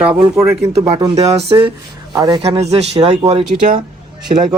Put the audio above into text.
Double করে কিন্তু button দেওয়া আছে। আর এখানে যে সেলাই কোয়ালিটিটা, সেলাই।